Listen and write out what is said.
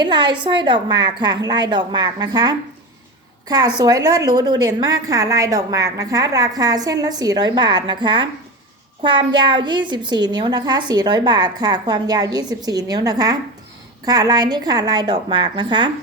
ลายสร้อยดอกหมากค่ะ ลายดอกหมากนะคะ ค่ะสวยเลิศหรูดูเด่นมากค่ะ ลายดอกหมากนะคะ ราคาเส้นละ 400 บาทนะคะ ความยาว 24 นิ้วนะคะ 400 บาทค่ะ ความยาว 24 นิ้วนะคะ ค่ะลายนี้ค่ะลายดอกหมากนะคะ